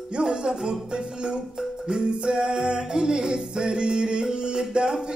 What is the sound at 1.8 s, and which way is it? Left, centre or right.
Music, right.